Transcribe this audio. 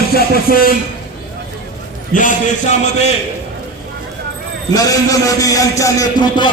वर्षापासून या देशामध्ये नरेंद्र मोदी यांच्या नेतृत्वात.